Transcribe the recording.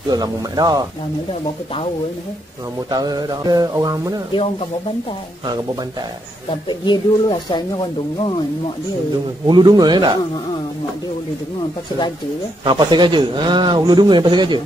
Dia lama mak dah. Lama dah, berapa tahun dah. Lama tahun dah. Dia orang mana? Dia orang Kampung Pantai. Ha, Kampung Pantai. Tapi dia dulu asalnya orang Dungun, mak dia. Dungun. Ulu Dungun ya tak? Ha, mak dia Ulu Dungun, Pasir Raja ya. Ha, Pasir Raja. Ha, Ulu Dungun Pasir Raja.